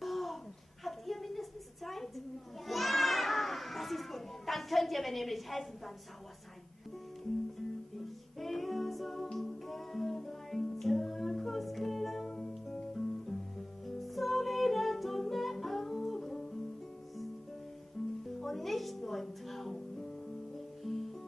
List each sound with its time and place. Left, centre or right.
0.0 s a sound: centre
8.4 s music: centre
12.3 s music: centre
12.7 s guitar: centre
13.8 s music: centre
18.0 s music: centre